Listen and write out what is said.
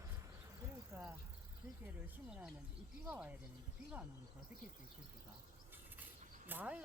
그러니까 들깨를 심어놨는데 이 비가 와야 되는데 비가 안 오니까 어떻게 했어요, 들깨가? 마을.